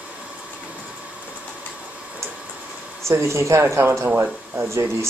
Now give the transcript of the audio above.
Sydney, can you kind of comment on what JD